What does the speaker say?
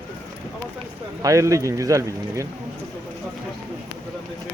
Hayırlı gün, güzel bir gün bugün.